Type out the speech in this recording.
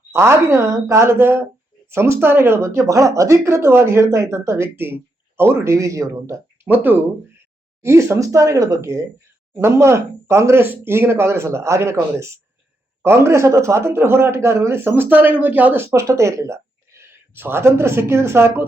ಆಗಿನ ಕಾಲದ ಸಂಸ್ಥಾನಗಳ ಬಗ್ಗೆ ಬಹಳ ಅಧಿಕೃತವಾಗಿ ಹೇಳ್ತಾ ಇದ್ದಂಥ ವ್ಯಕ್ತಿ ಅವರು DVG ಅವರು ಅಂತ. ಮತ್ತು ಈ ಸಂಸ್ಥಾನಗಳ ಬಗ್ಗೆ ನಮ್ಮ ಕಾಂಗ್ರೆಸ್, ಈಗಿನ ಕಾಂಗ್ರೆಸ್ ಅಲ್ಲ, ಆಗಿನ ಕಾಂಗ್ರೆಸ್ ಅಥವಾ ಸ್ವಾತಂತ್ರ್ಯ ಹೋರಾಟಗಾರರಲ್ಲಿ ಸಂಸ್ಥಾನಗಳ ಬಗ್ಗೆ ಯಾವುದೇ ಸ್ಪಷ್ಟತೆ ಇರಲಿಲ್ಲ. ಸ್ವಾತಂತ್ರ್ಯ ಸಿಕ್ಕಿದ್ರೆ ಸಾಕು.